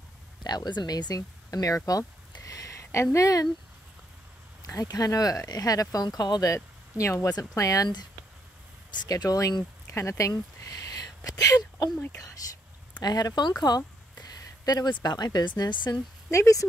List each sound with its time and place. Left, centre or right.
0.4 s speech: left
1.9 s a sound: left
4.8 s speech: left
6.0 s speech: left
6.4 s speech: left
8.9 s speech: left
9.8 s a sound: left
13.0 s a sound: left
14.9 s speech: left
16.3 s speech: left